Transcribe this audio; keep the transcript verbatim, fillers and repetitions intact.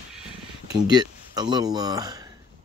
Can get a little uh,